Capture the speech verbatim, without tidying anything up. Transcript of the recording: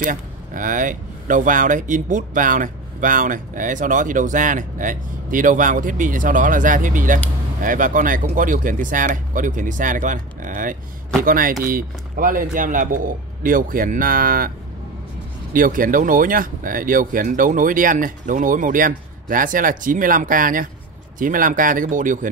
Em. Đấy, đầu vào đây, input vào này, vào này, đấy, sau đó thì đầu ra này, đấy. Thì đầu vào của thiết bị này, sau đó là ra thiết bị đây. Đấy, và con này cũng có điều khiển từ xa đây, có điều khiển từ xa đây các bạn này. Đấy. Thì con này thì các bác lên cho em là bộ điều khiển à, điều khiển đấu nối nhá. Đấy, điều khiển đấu nối đen này, đấu nối màu đen, giá sẽ là chín mươi lăm k nhá. chín mươi lăm k thì cái bộ điều khiển.